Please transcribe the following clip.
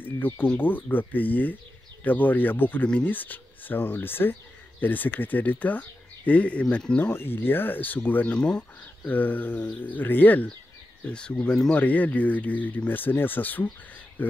Le Congo doit payer. D'abord, il y a beaucoup de ministres, ça on le sait, il y a des secrétaires d'État, et maintenant il y a ce gouvernement réel, ce gouvernement réel du mercenaire Sassou.